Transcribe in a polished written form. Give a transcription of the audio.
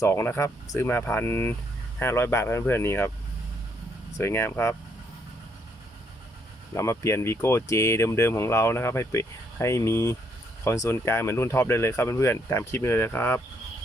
2นะครับ ซื้อมา1,500 บาทครับเพื่อนๆนี่ครับ สวยงามครับ เรามาเปลี่ยนวีโก้ J เดิมๆของเรานะครับ ให้มีคอนโซลกลางเหมือนรุ่นท็อปได้เลยครับเพื่อนๆตามคลิปนี้เลยนะครับ